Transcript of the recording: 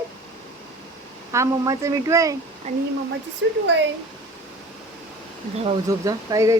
हा मम्माचा मिठू आहे आणि ही मम्माची सुटू आहे. जा बाबू, झोप जा. काय काय.